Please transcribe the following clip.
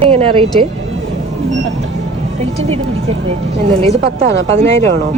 എങ്ങനെയാ റേറ്റ്? റേറ്റിന്റെ ഇത് പിടിക്കരുതേ. അല്ലല്ല, ഇത് 10 ആണോ 10,000 ആണോ?